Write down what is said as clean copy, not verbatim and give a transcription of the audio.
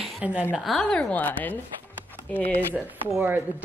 And then the other one is for the